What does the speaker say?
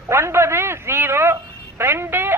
902.